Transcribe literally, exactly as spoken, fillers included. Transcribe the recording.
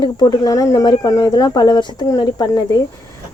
போட்டுக்கலான்னா இந்த மாதிரி பண்ணுவோம். இதெல்லாம் பல வருஷத்துக்கு முன்னாடி பண்ணது.